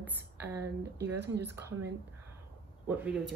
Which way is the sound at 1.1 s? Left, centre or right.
Right.